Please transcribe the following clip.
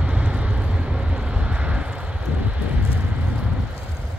(no speech)